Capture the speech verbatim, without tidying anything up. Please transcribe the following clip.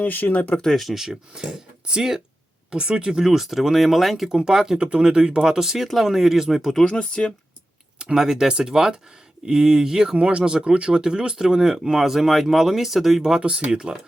І найпрактичніші. Ці, по суті, в люстри. Вони є маленькі, компактні, тобто вони дають багато світла, вони є різної потужності, навіть десять ват. І їх можна закручувати в люстри, вони займають мало місця, дають багато світла.